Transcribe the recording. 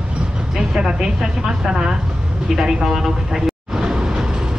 列車が停車しましたら、左側の鎖。